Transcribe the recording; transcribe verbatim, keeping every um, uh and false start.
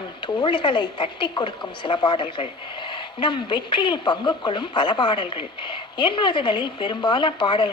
தோள்களை தட்டி கொடுக்கும் சில பாடல்கள், நம் வெற்றியில் பங்கு கொள்ளும் பல பாடல்கள். எண்பதுகளில் பெரும்பாலான பாடல்கள்.